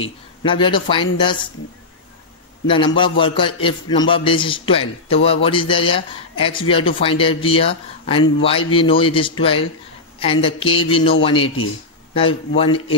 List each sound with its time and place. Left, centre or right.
0.4 s a man's voice: centre
2.6 s a man's voice: centre